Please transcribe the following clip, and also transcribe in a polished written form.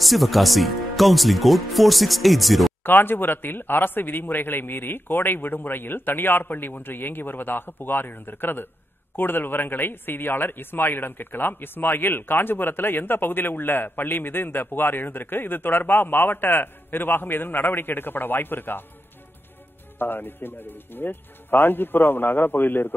Sivakasi. Counseling code 4680. காஞ்சிபுரத்தில் அரசு விதிமுறைகளை மீறி கோடை விடுமுறையில் தனியார் பள்ளி ஒன்று இயங்கி வருவதாக புகார் எழுந்திருக்கிறது. கூடுதல் விவரங்களை செய்தியாளர் இஸ்மாயிலிடம் கேட்கலாம். இஸ்மாயில், காஞ்சிபுரத்தில் எந்த பகுதியில் உள்ள பள்ளி மீது இந்த புகார் எழுந்திருக்கு? இது தொடர்பா மாவட்ட நிர்வாகம் ஏதேனும் நடவடிக்கை எடுக்கப்பட வாய்ப்பு இருக்கா? நிச்சயமாக விக்னேஷ், காஞ்சிபுரம் நகர பகுதியில்.